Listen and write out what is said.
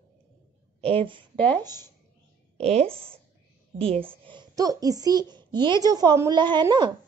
F dash S ds। तो इसी ये जो फॉर्मूला है ना।